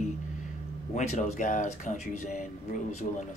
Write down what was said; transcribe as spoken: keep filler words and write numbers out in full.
Went to those guys' countries and was willing to.